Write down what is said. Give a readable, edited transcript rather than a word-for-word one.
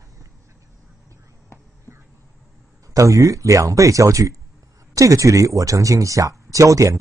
等于2倍焦距。这个距离我澄清一下，焦点。